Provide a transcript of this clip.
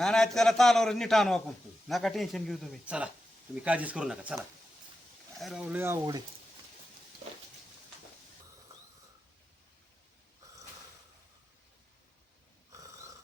नाही नाही, त्याला तालावर नीट आणू आपण, नका टेन्शन घेऊ तुम्ही. चला, तुम्ही काळजीच करू नका, चला. काय राव, लय अवघड आहे.